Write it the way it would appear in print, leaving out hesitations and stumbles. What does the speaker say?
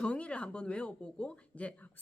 정의를 한번 외워보고 이제.